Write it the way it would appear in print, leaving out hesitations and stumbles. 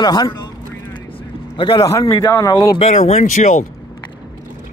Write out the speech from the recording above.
I gotta hunt me down a little better windshield.